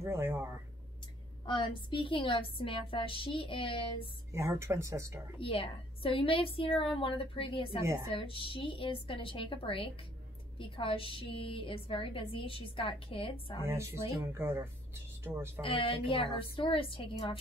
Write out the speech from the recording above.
Really are. Speaking of Samantha, she is... Yeah, her twin sister. Yeah. So you may have seen her on one of the previous episodes. She is going to take a break because she is very busy. She's got kids, obviously. Yeah, she's doing good. Her store's finally taking off. And yeah, her store is taking off.